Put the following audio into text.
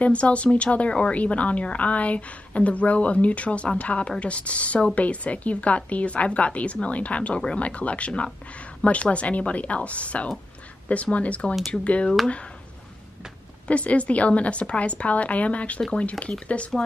Themselves from each other or even on your eye, and the row of neutrals on top are just so basic. You've got these, I've got these a million times over in my collection, not much less anybody else. So this one is going to go. This is the Element of Surprise palette. I am actually going to keep this one.